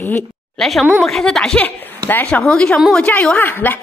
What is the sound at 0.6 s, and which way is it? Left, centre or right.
Speech, centre.